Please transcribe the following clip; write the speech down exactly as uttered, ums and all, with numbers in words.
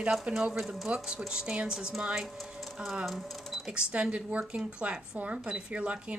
Up and over the books, which stands as my um, extended working platform, but if you're lucky